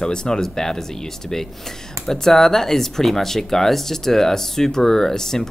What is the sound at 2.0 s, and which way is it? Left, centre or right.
Speech, centre.